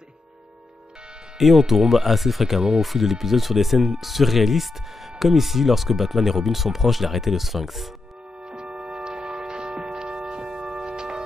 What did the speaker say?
Et on tombe assez fréquemment au fil de l'épisode sur des scènes surréalistes, comme ici lorsque Batman et Robin sont proches d'arrêter le Sphinx.